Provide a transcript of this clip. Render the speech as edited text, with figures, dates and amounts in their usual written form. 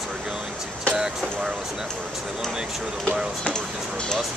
Are going to tax the wireless network. So they want to make sure the wireless network is robust.